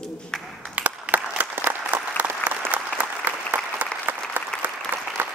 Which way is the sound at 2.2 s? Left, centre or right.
Right.